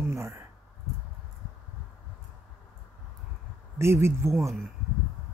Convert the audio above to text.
David Vaughan.